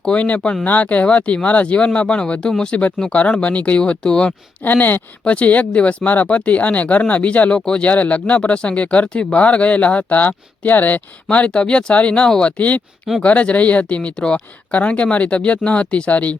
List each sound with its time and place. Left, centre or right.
0.0 s speech: left
3.1 s speech: left
4.6 s speech: left
5.2 s speech: left
7.9 s speech: left